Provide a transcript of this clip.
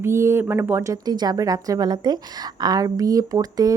বিয়ে মানে বরযাত্রী যাবে রাত্রেবেলাতে, আর বিয়ে পড়তে।